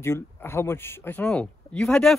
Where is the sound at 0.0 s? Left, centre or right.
Centre.